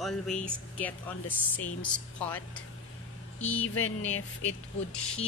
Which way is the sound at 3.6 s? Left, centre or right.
Left.